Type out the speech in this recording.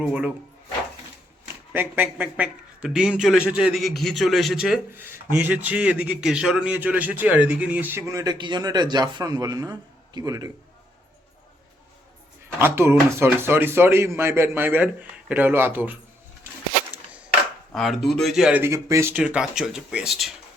বলো, pack pack pack pack. তো ডিম চলে এসেছে, এদিকে ঘি চলে এসেছে, নিয়ে এসেছি, এদিকে কেশরও নিয়ে চলে এসেছি, আর এদিকে নিয়ে এসেছি বোন, এটা কি জানো, এটা জাফরান বলে না কি বলে এটা, আতর। ও না, sorry sorry sorry, my bad my bad, এটা হলো আতর। আর দুধ হয়েছে, আর এদিকে পেস্টের কাজ চলছে, পেস্ট।